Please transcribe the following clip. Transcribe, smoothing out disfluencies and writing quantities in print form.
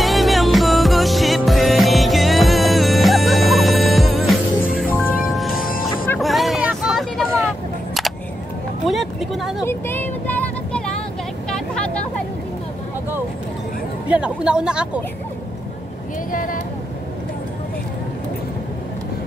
뜨면 보고 싶은 이유. Ay, ako, tinan mo. Ulit, di ko na ano. Hindi, maglalakad ka lang. Kahit hanggang sa lubing mama. Oh, go. Yan, una-una ako. You gotta.